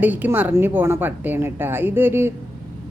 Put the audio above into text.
അടിയിലേക്ക് മറിഞ്ഞു പോണ പട്ടയാണ് കേട്ടോ. ഇതൊരു.